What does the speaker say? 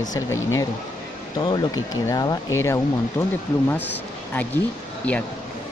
Al gallinero. Todo lo que quedaba era un montón de plumas allí y.